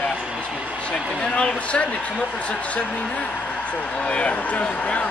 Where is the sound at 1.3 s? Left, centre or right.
Left.